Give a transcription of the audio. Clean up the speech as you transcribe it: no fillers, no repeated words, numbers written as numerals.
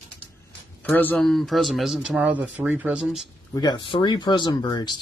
Prism, Prism. Isn't tomorrow the 3 prisms? We got 3 prism breaks.